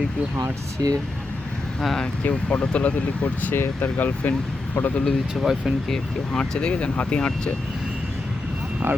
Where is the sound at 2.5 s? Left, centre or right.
Left.